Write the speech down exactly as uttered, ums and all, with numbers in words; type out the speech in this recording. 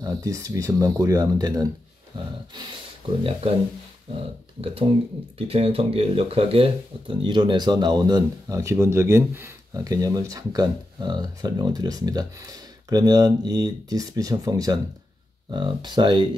Distribution만 고려하면 되는 어, 그런 약간 어, 그러니까 통, 비평형 통계역학의 어떤 이론에서 나오는 어, 기본적인 어, 개념을 잠깐 어, 설명을 드렸습니다. 그러면 이 distribution function 어, psi.